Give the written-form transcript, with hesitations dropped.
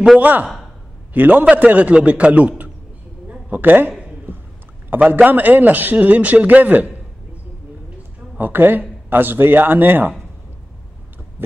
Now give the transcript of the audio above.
גיבורה, היא לא מוותרת לו בקלות, אוקיי? אבל גם אין לה שרירים של גבר, אוקיי? אז ויעניה.